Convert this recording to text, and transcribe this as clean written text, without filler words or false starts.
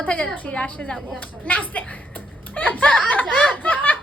কোথায় যাচ্ছি? রাসে যাবো। নাচতে।